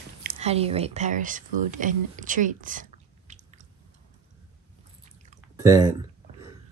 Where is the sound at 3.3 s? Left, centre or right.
Right.